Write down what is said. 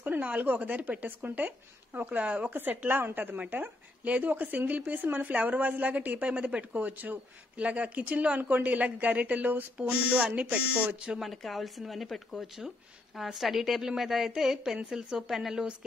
నాలుగు ఒక దగ్గర పెట్టేసుకుంటే ఒక సెట్లా ఉంటుంది అన్నమాట. లేదు ఒక సింగిల్ పీస్ మన ఫ్లవర్ వాజ్ లాగా టీపై మీద పెట్టుకోవచ్చు. ఇలాగ కిచెన్లో అనుకోండి, ఇలాగ గరిటెలు, స్పూన్లు అన్నీ పెట్టుకోవచ్చు, మనకు కావాల్సినవన్నీ పెట్టుకోవచ్చు. స్టడీ టేబుల్ మీద అయితే పెన్సిల్స్, పెన్నులు,